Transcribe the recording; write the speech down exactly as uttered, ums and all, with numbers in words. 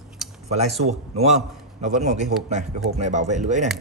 Flysure đúng không? Nó vẫn còn cái hộp này, cái hộp này bảo vệ lưỡi này.